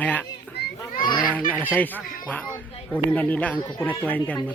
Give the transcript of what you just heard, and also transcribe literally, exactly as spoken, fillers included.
Kaya, mamayang alas sais, kuha- kunin na nila ang coconut wine dyan.